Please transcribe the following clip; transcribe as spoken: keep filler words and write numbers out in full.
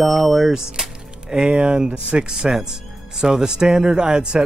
dollars and six cents. So the standard I had set